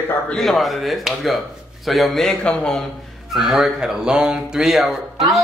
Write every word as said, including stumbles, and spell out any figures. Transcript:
You know how it is. Let's go. So your man come home from work, had a long three hour, three.